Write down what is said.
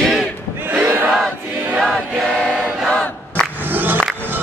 Biratiya gelan.